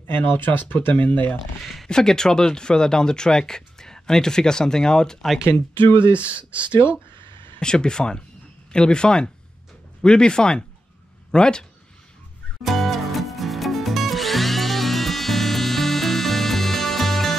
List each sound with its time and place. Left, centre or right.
0.3 s speech: left
1.6 s speech: centre
1.9 s speech: centre
6.1 s speech: right
6.7 s speech: left
7.6 s speech: centre
12.6 s drill: centre